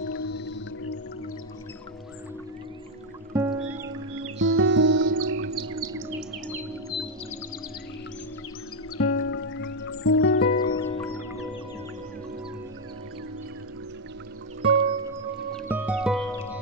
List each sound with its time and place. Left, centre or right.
0.2 s music: left
3.3 s music: centre
4.2 s music: right
8.9 s music: left
10.6 s music: centre
14.6 s music: centre
15.5 s music: centre